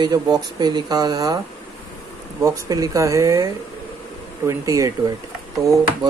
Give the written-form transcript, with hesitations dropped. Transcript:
जो बॉक्स पे लिखा था, बॉक्स पे लिखा है 28 वैट, तो।